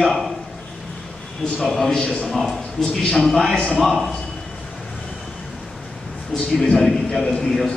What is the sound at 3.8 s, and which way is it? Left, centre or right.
Speech, centre.